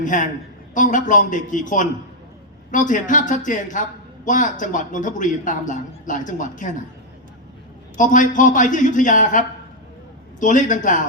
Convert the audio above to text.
แห่งต้องรับรองเด็กกี่คน เราจะเห็นภาพชัดเจนครับว่าจังหวัดนนทบุรีตามหลังหลายจังหวัดแค่ไหน พอไปที่อยุธยาครับ ตัวเลขดังกล่าว